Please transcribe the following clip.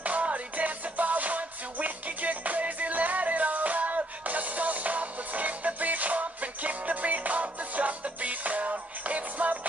Party, dance if I want to. We can get crazy, let it all out. Just don't stop, let's keep the beat pumping, keep the beat up, let's drop the beat down. It's my